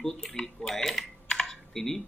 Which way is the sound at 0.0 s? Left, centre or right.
Centre.